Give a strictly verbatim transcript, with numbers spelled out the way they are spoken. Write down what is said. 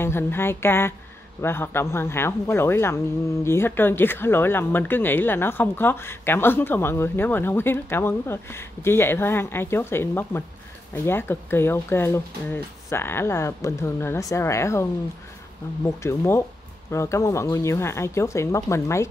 Màn hình hai ca và hoạt động hoàn hảo, không có lỗi lầm gì hết trơn, chỉ có lỗi lầm mình cứ nghĩ là nó không có cảm ứng thôi mọi người, nếu mình không biết nó cảm ứng thôi, chỉ vậy thôi ha. Ai chốt thì inbox mình, giá cực kỳ ok luôn, xả là bình thường là nó sẽ rẻ hơn một triệu mốt. Rồi cảm ơn mọi người nhiều ha, ai chốt thì inbox mình. Máy.